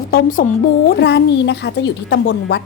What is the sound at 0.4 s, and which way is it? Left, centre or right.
Speech, left.